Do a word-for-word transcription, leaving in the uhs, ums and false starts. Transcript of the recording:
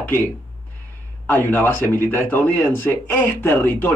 Que hay una base militar estadounidense, es territorio.